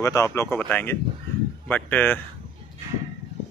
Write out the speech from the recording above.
होगा तो आप लोग को बताएंगे, बट।